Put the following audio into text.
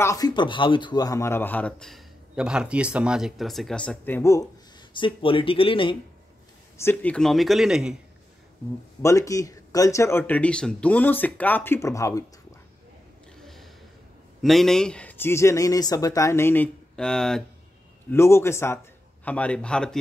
काफ़ी प्रभावित हुआ हमारा भारत या भारतीय समाज एक तरह से कह सकते हैं। वो सिर्फ पॉलिटिकली नहीं, सिर्फ इकोनॉमिकली नहीं, बल्कि कल्चर और ट्रेडिशन दोनों से काफ़ी प्रभावित हुआ। नई नई चीज़ें, नई नई सभ्यताएं, नई नई लोगों के साथ हमारे भारतीय।